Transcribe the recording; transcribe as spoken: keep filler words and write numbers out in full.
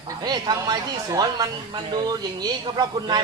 เฮ้ยทำไมที่สวนมันมันดูอย่างนี้ก็เพราะคุณนาย